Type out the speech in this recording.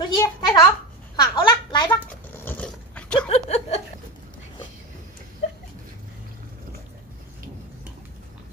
舒淇，抬手，好了，来吧。